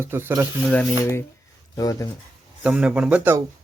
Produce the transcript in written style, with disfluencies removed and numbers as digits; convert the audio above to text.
દોસ્તો, સરસ મજાની એવી જો તમને પણ બતાવું.